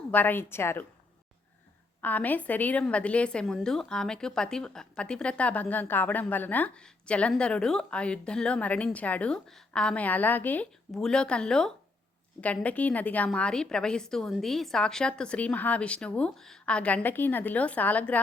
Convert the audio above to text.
వరం ఇచ్చారు. ఆమె శరీరం వదిలేసే ముందు ఆమెకు పతివ్రతా భంగం కావడం వలన జలంధరుడు ఆ యుద్ధంలో మరణించాడు. ఆమె అలాగే భూలోకంలో గండకీ నదిగా మారి ప్రవహిస్తూ ఉంది. సాక్షాత్తు శ్రీ మహావిష్ణువు ఆ గండకీ నదిలో సాలగ్రామ.